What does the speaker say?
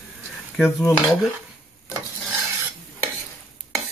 Kids will love it.